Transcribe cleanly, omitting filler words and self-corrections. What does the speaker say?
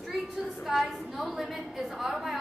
Street to the Skies, No Limit is the autobiography.